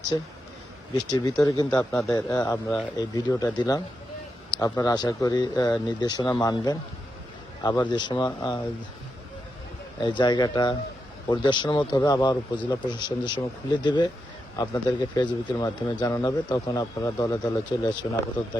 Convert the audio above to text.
বৃষ্টির ভিতরে কিন্তু আপনাদের আমরা এই ভিডিওটা দিলাম। আপনারা আশা করি নির্দেশনা মানবেন। আবার যে সময় এই জায়গাটা পরিদর্শনের মতো হবে, আবার উপজেলা প্রশাসন যে সময় খুলে দেবে, আপনাদেরকে ফেসবুকের মাধ্যমে জানানো হবে, তখন আপনারা দলে দলে চলে আসবেন। আপাতত।